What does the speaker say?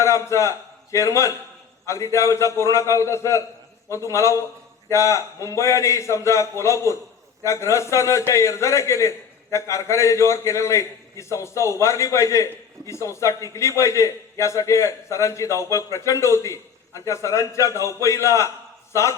आमचा चेअरमन, अगदी त्यावेळेचा कोरोना काळ होता सर, परंतु मला त्या मुंबई आणि समजा कोल्हापूर त्या गृहस्थानं ज्या येरझाऱ्या केलेत, त्या कारखान्याच्या जीवावर केलेल्या नाहीत. ही संस्था उभारली पाहिजे, ही संस्था टिकली पाहिजे, यासाठी सरांची धावपळ प्रचंड होती आणि त्या सरांच्या धावपळीला साथ.